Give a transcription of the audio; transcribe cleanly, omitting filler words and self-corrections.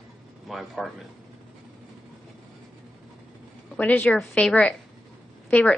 My apartment. What is your favorite